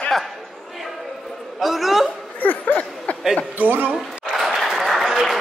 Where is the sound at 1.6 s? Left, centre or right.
Centre.